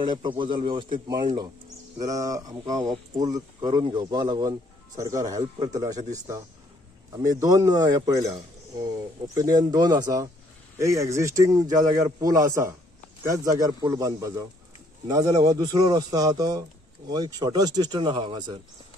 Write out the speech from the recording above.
कडेन प्रपोजल वेवस्थीत मांडलो जाल्यार आमकां हो पूल करून घेवपाक लागून सरकार हेल्प करतलें अशें दिसता. आमी दोन हे पळयल्या, ओपिनियन दोन आसा. एक एक्झिस्टींग ज्या जाग्यार पूल आसा त्याच जाग्यार पूल बांदपाचो, नाजाल्यार हो दुसरो रस्तो आहा तो हो एक शॉर्टस्ट डिस्टन्स आहा हांगासर.